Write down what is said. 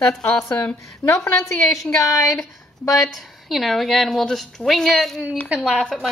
That's awesome. No pronunciation guide, but, you know, again, we'll just wing it and you can laugh at my